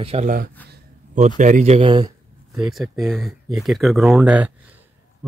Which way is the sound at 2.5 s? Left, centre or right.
Centre.